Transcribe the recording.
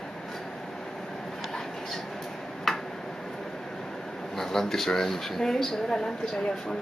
Atlantis. La Atlantis se ve allí, sí. Sí, se ve la Atlantis ahí al fondo.